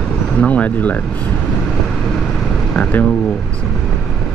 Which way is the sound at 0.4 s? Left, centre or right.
Centre.